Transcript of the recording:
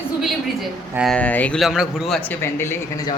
Jubilee ব্রিজে। হ্যাঁ, এগুলো আমরা ঘুরবো আজকে ব্যান্ডেলে, এখানে যাওয়া।